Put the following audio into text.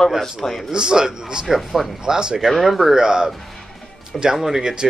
We're just playing. This is a fucking classic. I remember downloading it to